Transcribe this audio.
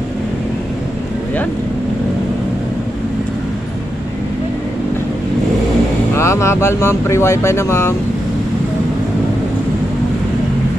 Ayan. Ma'am, habal ma'am, free wifi na ma'am.